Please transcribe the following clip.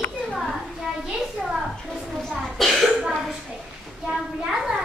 Я ездила в Краснодар с бабушкой. Я гуляла.